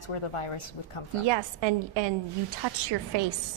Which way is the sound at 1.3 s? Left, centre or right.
Right.